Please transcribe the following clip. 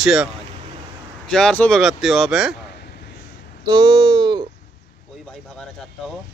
अच्छा, 400 भगाते हो आप हैं? तो कोई भाई भगाना चाहता हो।